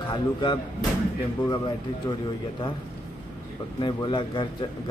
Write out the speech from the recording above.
खालू का टेम्पो का बैटरी चोरी हो गया था। उसने बोला घर।